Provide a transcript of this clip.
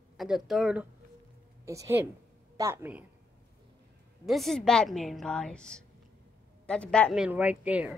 And the third is him, Batman. This is Batman, guys. That's Batman right there.